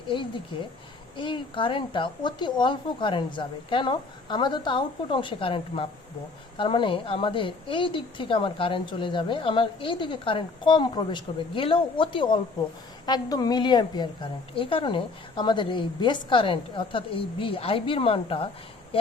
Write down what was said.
এই দিকে এই কারেন্টটা অতি অল্প কারেন্ট যাবে। কেন? আমাদের তো আউটপুট অংশে কারেন্ট মাপবো, তার মানে আমাদের এই দিক থেকে আমার কারেন্ট চলে যাবে, আমার এই দিকে কারেন্ট কম প্রবেশ করবে, গেলেও অতি অল্প, একদম মিলি অ্যাম্পিয়ার কারেন্ট। এই কারণে আমাদের এই বেস কারেন্ট অর্থাৎ এই আইবির মানটা।